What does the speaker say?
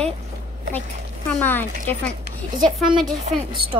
Like from a different, is it from a different store?